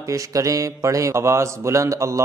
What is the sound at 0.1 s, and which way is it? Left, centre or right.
A man's voice, right.